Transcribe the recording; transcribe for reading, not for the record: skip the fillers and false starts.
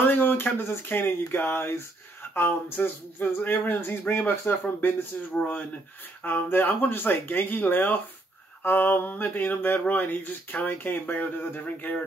Only going to count this as canon, you guys. Since ever since he's bringing back stuff from Bendis' run, that I'm going to just say Ganke left. At the end of that run, he just kind of came back as a different character.